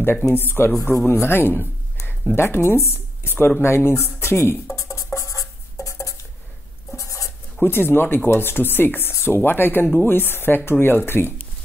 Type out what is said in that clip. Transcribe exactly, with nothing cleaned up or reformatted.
That means square root of nine. That means square root nine means three, which is not equals to six. So what I can do is factorial three.